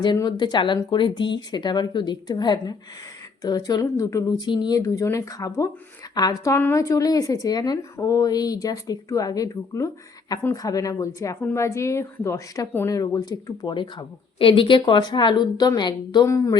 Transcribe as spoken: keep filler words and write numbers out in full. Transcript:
মাঝের মধ্যে চালান করে দিই, সেটা আবার কেউ দেখতে পায় না। তো চলুন দুটো লুচি নিয়ে দুজনে খাবো। আর তন্ময় চলে এসেছে জানেন, ও এই জাস্ট একটু আগে ঢুকলো, এখন খাবে না বলছে। এখন বাজে দশটা পনেরো, বলছে একটু পরে খাবো। এদিকে কষা আলুর দম একদম।